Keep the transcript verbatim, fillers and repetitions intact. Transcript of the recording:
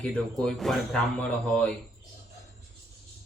કીધું, કોઈ પણ બ્રાહ્મણ હોય.